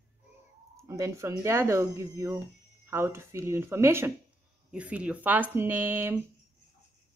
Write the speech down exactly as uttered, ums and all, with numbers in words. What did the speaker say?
And then from there, they'll give you how to fill your information. You fill your first name,